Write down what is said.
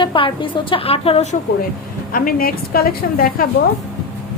Per piece হচ্ছে 1800 করে। আমি নেক্সট কালেকশন দেখাবো।